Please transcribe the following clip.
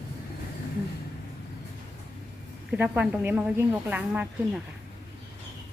คือนับวันตรงนี้มันก็ยิ่งรกร้างมากขึ้นนะคะ